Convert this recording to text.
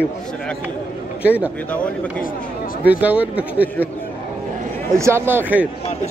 السلعة كاينه. كاينه. بيضاوي ما كاينش. بيضاوي ما كاينش. ان شاء الله خير.